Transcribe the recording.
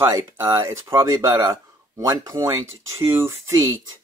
Pipe. It's probably about a 1.2 feet.